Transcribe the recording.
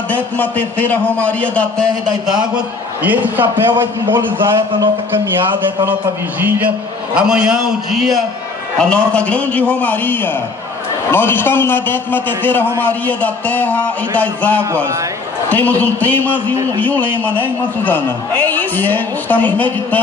13ª Romaria da Terra e das Águas, e esse chapéu vai simbolizar essa nossa caminhada, essa nossa vigília. Amanhã, o dia, a nossa grande romaria. Nós estamos na 13ª Romaria da Terra e das Águas. Temos um tema e um lema, né, irmã Suzana? É isso. E estamos meditando.